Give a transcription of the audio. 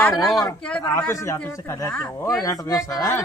ಆಫೀಸಿಗೆ ಖಾಲಿ ಹಾಕ್ಯಾವು 8 ದಿವಸ.